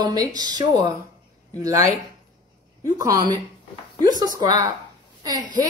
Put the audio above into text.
Make sure you like, you comment, you subscribe, and hit.